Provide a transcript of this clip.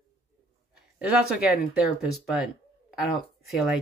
There's also getting a therapist, but I don't feel like.